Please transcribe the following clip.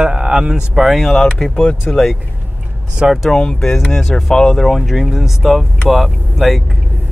I'm inspiring a lot of people to like start their own business or follow their own dreams and stuff, but like